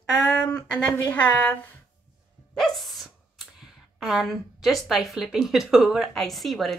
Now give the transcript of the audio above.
And then we have this. And just by flipping it over, I see what it